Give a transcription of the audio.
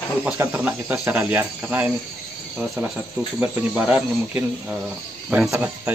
Melepaskan ternak kita secara liar karena ini salah satu sumber penyebaran yang mungkin banyak ternak kita.